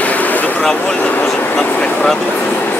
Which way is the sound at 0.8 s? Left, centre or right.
Left.